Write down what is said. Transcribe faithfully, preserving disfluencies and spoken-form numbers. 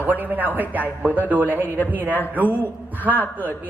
คนนี้ไม่น่าไว้ใจ มึงต้องดูแลให้ดีนะพี่นะ รู้ ถ้าเกิดมี